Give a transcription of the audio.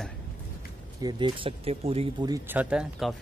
ये देख सकते हो पूरी की पूरी छत है, काफ़ी।